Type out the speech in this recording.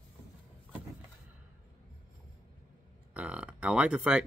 I like the fact